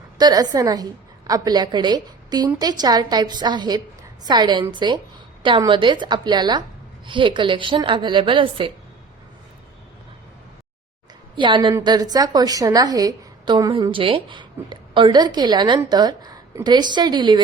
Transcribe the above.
तर असं नाही. आपल्याकडे 3 ते 4 टाईप्स आहेत साड्यांचे, त्यामध्येच आपल्याला हे कलेक्शन अवेलेबल असेल. यानंतरचा क्वेश्चन आहे तो म्हणजे ऑर्डर केल्यानंतर ड्रेसच्या डिलिव्हरी.